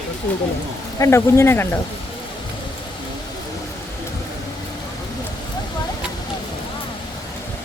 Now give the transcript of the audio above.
കണ്ടോ കുഞ്ഞിനെ കണ്ടോ?